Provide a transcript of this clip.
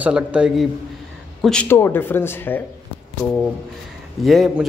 ऐसा लगता है कि कुछ तो डिफरेंस है। तो ये मुझे।